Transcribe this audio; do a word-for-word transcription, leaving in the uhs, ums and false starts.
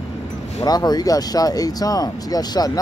What I heard, he got shot eight times. He got shot nine.